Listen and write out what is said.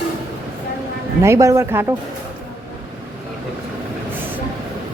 નહીં બરોબર ખાટો.